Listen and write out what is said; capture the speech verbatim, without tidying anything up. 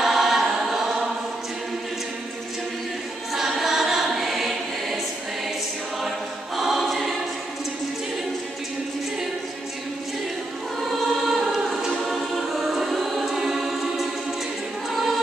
Alone. 'Cause I'm gonna make this place your home.